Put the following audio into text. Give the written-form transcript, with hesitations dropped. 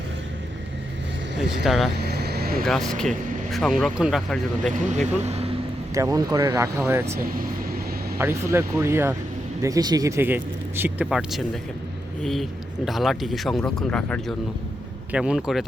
এই যে তারা গাছকে সংরক্ষণ রাখার জন্য দেখুন দেখুন কেমন করে রাখা হয়েছে। আরিফুল্লাহ কুরিয়ার দেখে শিখি থেকে শিখতে পারছেন। দেখেন এই ঢালাটিকে সংরক্ষণ রাখার জন্য কেমন করে।